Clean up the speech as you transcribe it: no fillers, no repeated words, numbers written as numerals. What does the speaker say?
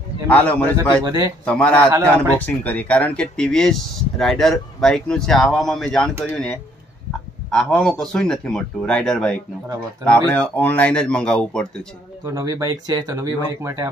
હાલો મનીષભાઈ, વધે. તમારા હાથે અનબોક્સિંગ કરી, કારણ કે ટીવીએસ રાઇડર બાઇકનું છે. આહવામાં મેં જાણ કર્યું ને, આહવામાં કશું જ નથી મળતું રાઇડર બાઇકનું. તો આપણે ઓનલાઈન જ મંગાવવું પડતું છે. તો નવી બાઇક છે, તો નવી બાઇક માટે.